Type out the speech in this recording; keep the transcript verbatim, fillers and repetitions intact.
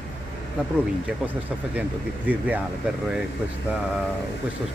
La provincia cosa sta facendo di, di reale per questa, questo